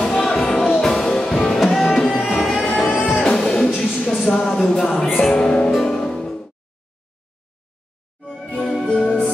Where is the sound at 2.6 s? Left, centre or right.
Left.